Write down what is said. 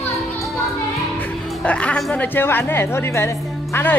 An sao lại trêu bạn thế? Thôi đi về đây. An ơi.